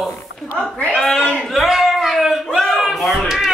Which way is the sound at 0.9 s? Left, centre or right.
Centre.